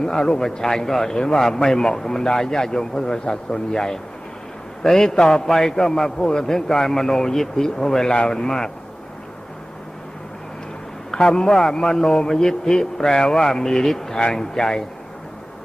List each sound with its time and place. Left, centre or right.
0.0 s a man's voice: centre
11.1 s a man's voice: centre